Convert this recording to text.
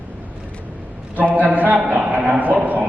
ตรงกันข้ามกับอนาคตของ